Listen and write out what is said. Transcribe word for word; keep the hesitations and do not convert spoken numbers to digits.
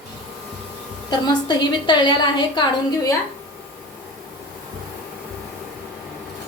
तर मस्त ही बी तळलेला आहे, काढून घेऊया.